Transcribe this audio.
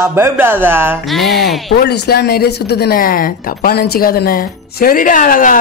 பயப்படாத. அண்ணே போலீஸ்லாம் நிறைய சுத்துதுண்ணே, தப்பா நினைச்சுக்காதண்ணே. சரிடா அழகா.